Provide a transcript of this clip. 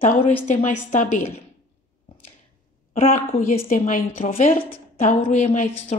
Taurul este mai stabil. Racul este mai introvert, taurul e mai extrovert.